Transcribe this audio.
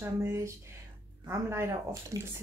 Milch, haben leider oft ein bisschen